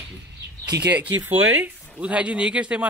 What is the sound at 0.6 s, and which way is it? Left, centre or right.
A man's voice, right.